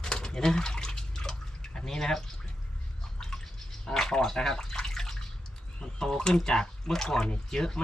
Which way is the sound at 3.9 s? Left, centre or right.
Centre.